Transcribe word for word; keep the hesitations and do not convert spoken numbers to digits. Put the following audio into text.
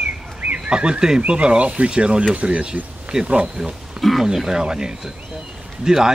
A quel tempo però qui c'erano gli austriaci, che proprio non gli fregava niente. Di là.